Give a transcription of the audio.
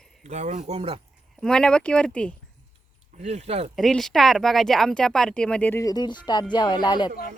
गावरान कोंबडा. मनाबकीवरती. Reel star. Reel star बघा, जे आमच्या पार्टीमध्ये रील स्टार जेवायला आल्यात.